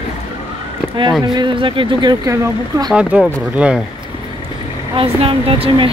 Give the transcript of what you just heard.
A ja sam ne znam zakaj duge rukave obukla. A dobro, gle. A znam da će me.